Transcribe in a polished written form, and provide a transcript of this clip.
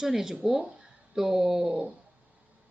추천해주고 또.